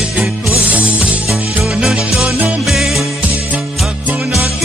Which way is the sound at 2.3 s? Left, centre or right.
Right.